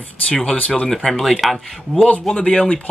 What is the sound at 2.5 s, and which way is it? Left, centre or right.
Speech, left.